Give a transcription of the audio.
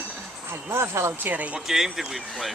I love Hello Kitty. What game did we play?